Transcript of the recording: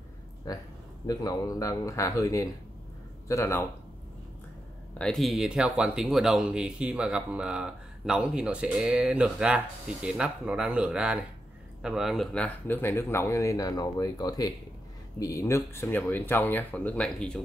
Đây, nước nóng đang hà hơi lên, rất là nóng. Đấy, thì theo quán tính của đồng thì khi mà gặp nóng thì nó sẽ nở ra, thì cái nắp nó đang nở ra này, nắp nó đang nở ra, nước này nước nóng cho nên là nó mới có thể bị nước xâm nhập vào bên trong nhé. Còn nước lạnh thì chúng